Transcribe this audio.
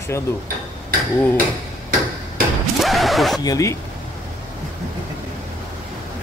Achando o coxinha ali.